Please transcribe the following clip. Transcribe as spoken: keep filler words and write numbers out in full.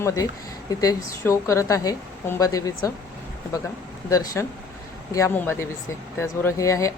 मध्ये इथे शो करत आहे मुंबादेवीचं. हे बघा, दर्शन घ्या मुंबादेवीचे. त्याचबरोबर हे आहे.